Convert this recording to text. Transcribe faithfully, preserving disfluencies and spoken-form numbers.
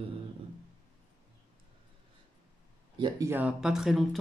Il n'y a, a pas très longtemps.